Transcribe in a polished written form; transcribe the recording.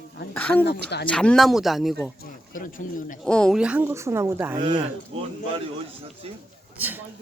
한국 잣나무도 아니고. 예, 그런 종류네. 어, 우리 한국 소나무도 아니야. 뭔 말이 어디 샀지?